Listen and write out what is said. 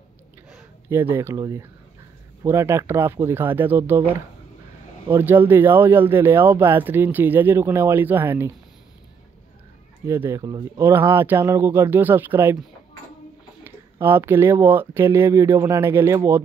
ये देख लो जी, पूरा ट्रैक्टर आपको दिखा दिया दो दो बार। और जल्दी जाओ जल्दी ले आओ, बेहतरीन चीज़ है जी, रुकने वाली तो है नहीं। ये देख लो जी। और हाँ, चैनल को कर दियो सब्सक्राइब, आपके लिए वीडियो बनाने के लिए बहुत।